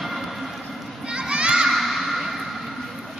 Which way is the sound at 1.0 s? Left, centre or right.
Right.